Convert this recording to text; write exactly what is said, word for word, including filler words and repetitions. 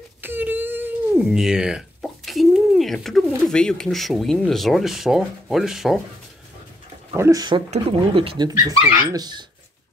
Querinha, Poquinha, todo mundo veio aqui no Suínas, olha só, olha só. Olha só, todo mundo aqui dentro do Suínas.